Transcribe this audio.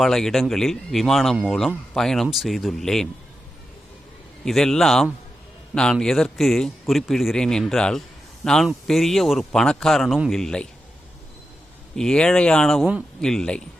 பல இடங்களில் விமானம் மூலம் பயணம் செய்துள்ளேன். இதெல்லாம் நான் எதற்கு குறிப்பிடுகிறேன் என்றால், நான் பெரிய ஒரு பணக்காரனும் இல்லை, ஏழையானவும் இல்லை.